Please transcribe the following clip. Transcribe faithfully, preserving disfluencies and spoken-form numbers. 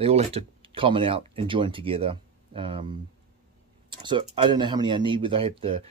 They all have to common out and join together. Um, so I don't know how many I need, whether I have the